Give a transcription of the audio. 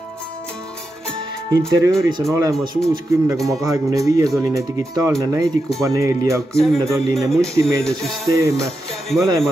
Interjööris on olemas uus 10,25-tolline digitaalne näidikupaneel ja 10-tolline multimeediasüsteem. Mõlemad.